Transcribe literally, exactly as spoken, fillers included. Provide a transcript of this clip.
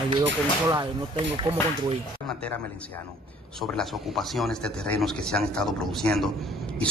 Ayudó con un solar, no tengo cómo construir. Natera Melenciano sobre las ocupaciones de terrenos que se han estado produciendo y